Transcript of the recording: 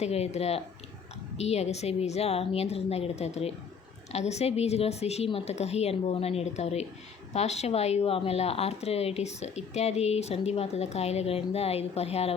ಇದ್ರೆ ಈ ಅಗಸೆ ಬೀಜ ನಿಯಂತ್ರಣದಾಗ ಇಡ್ತೈತೆ ರೀ. ಅಗಸೆ ಬೀಜಗಳು ಸಿಹಿ ಮತ್ತು ಕಹಿ ಅನುಭವನ ನೀಡ್ತಾವೆ ರೀ. ಪಾರ್ಶ್ವವಾಯು, ಆಮೇಲೆ ಆರ್ಥರೈಟಿಸ್ ಇತ್ಯಾದಿ ಸಂಧಿವಾತದ ಕಾಯಿಲೆಗಳಿಂದ ಇದು ಪರಿಹಾರ.